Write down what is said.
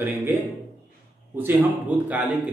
करेंगे उसे हम भूतकालिक।